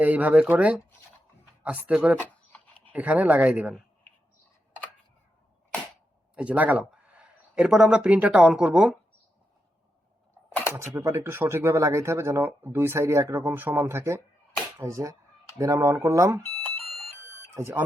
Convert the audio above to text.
এইভাবে করে আস্তে করে এখানে লাগাই দিবেন। এই যে লাগালাম। এরপর আমরা প্রিন্টারটা অন করব। আচ্ছা, পেপারটা একটু সঠিকভাবে লাগাইতে হবে যেন দুই সাইডে একরকম সমান থাকে। এই যে দেন আমরা অন করলাম। এই যে অন।